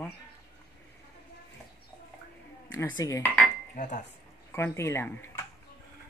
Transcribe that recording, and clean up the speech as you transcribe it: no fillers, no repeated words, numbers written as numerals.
Ah, sige. Gatas. Konti lang.